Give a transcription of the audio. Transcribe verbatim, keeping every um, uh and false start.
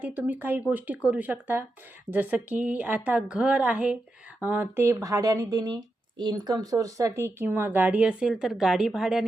तुम्ही काही गोष्टी करू शकता, जसं की आता घर आहे ते भाड्याने देणे इन्कम सोर्ससाठी, किंवा गाडी असेल तर गाडी भाड्याने.